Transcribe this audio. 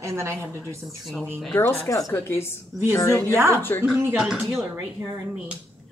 And then I had to do some training. Girl Scout cookies are Via Zoom. in your Yeah. future. You got a dealer right here in me.